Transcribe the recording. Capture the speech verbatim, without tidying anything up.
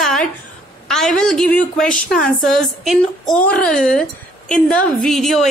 That I will give you question answers in oral in the video.